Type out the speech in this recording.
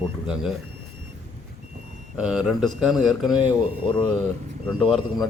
போட்டிருக்காங்க. 2 ஸ்கேன் ஏற்கனவே ஒரு 2 வாரத்துக்கு முன்னாடி.